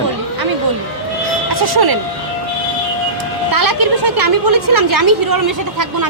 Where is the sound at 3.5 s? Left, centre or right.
Right.